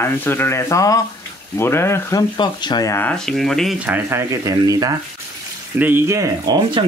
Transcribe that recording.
관수를 해서 물을 흠뻑 줘야 식물이 잘 살게 됩니다. 근데 이게 엄청